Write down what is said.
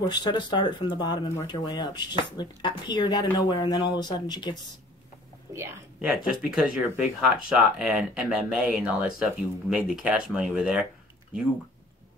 Sort of started from the bottom and worked her way up. She just like appeared out of nowhere, and then all of a sudden she gets. Yeah. Yeah, just because you're a big hot shot and MMA and all that stuff, you made the cash money over there. You.